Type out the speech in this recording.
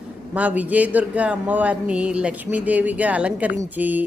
మా విజయదుర్గ అమ్మవారిని లక్ష్మీదేవిగా అలంకరించి.